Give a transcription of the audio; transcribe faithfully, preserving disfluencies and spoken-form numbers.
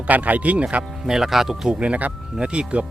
การขายทิ้งนะครับในราคาถูกๆเลยนะครับเนื้อที่เกือบ